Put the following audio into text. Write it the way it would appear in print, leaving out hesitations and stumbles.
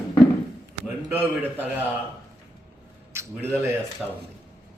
రెండో విడతగా విడుదల చేస్తూ ఉంది.